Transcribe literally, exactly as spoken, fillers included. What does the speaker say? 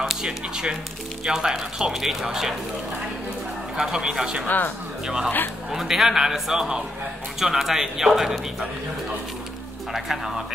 线一圈腰带有没有透明的一条线？你看透明一条线吗？嗯，有吗？好，我们等一下拿的时候哈，我们就拿在腰带的地方。好，来看好哈。